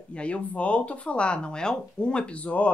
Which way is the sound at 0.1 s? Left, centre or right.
Left.